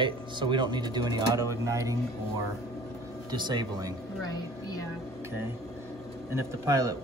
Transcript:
So we don't need to do any auto igniting or disabling. Right, yeah. Okay. And if the pilot